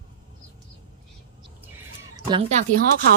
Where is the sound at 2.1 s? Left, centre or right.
Centre.